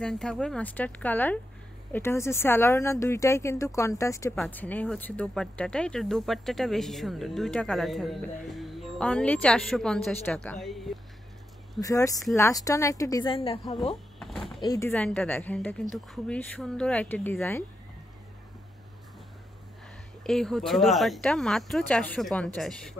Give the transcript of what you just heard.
Design থাকবে mustard colour. এটা হচ্ছে স্যালোয়ার দুইটাই কিন্তু কন্ট্রাস্টে পাচ্ছেন। এই হচ্ছে দোপাট্টাটা, এটার দোপাট্টাটা বেশি সুন্দর, দুইটা কালার থাকবে। অনলি 450 টাকা। Viewers, last on একটা ডিজাইন দেখাবো। এই ডিজাইনটা দেখেন, এটা কিন্তু খুবই সুন্দর একটা ডিজাইন। এই হচ্ছে দোপাট্টা, মাত্র 450।